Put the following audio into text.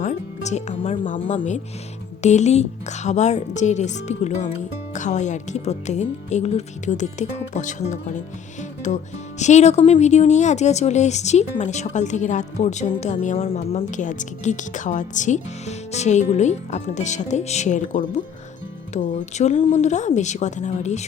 যে আমার মাম্মামের ডেলি খাবার যে রেসিপিগুলো আমি খাওয়াই আর কি প্রত্যেকদিন, এগুলোর ভিডিও দেখতে খুব পছন্দ করেন। তো সেই রকমই ভিডিও নিয়ে আজকে চলে এসেছি। মানে সকাল থেকে রাত পর্যন্ত আমি আমার মাম্মামকে আজকে কী কী খাওয়াচ্ছি সেইগুলোই আপনাদের সাথে শেয়ার করব। তো চলুন বন্ধুরা, বেশি কথা না বাড়িয়ে।